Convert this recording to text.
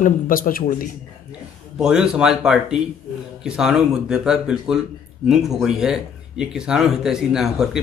बसपा छोड़ दी? बहुजन समाज पार्टी किसानों के मुद्दे पर बिल्कुल मूक हो गई है। ये किसानों हितैषी न होकर के।